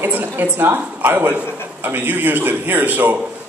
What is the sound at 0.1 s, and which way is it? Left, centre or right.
A man's voice, right.